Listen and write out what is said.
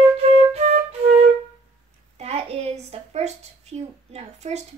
That is the first